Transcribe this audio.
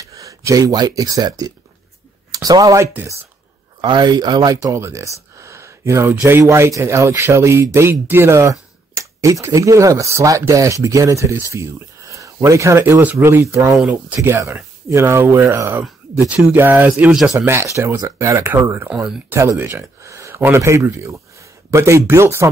Jay White accepted. So I like this. I liked all of this. You know, Jay White and Alex Shelley, they did kind of a slapdash beginning to this feud where it was really thrown together, you know, where the two guys, it was just a match that occurred on television, on the pay-per-view. But they built something.